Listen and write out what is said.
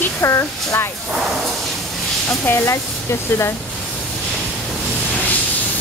Heater light. Okay, let's just.